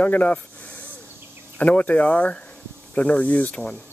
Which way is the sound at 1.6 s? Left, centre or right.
Left.